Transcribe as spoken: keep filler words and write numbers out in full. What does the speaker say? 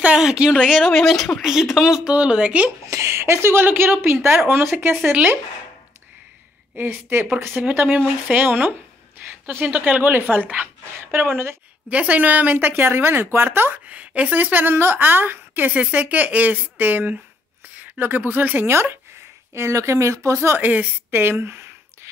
Está aquí un reguero, obviamente, porque quitamos todo lo de aquí. Esto igual lo quiero pintar o no sé qué hacerle. Este, porque se ve también muy feo, ¿no? Entonces siento que algo le falta. Pero bueno, ya estoy nuevamente aquí arriba en el cuarto. Estoy esperando a que se seque este lo que puso el señor. En lo que mi esposo, este,